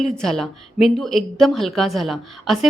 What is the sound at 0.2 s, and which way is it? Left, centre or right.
A woman's voice, centre.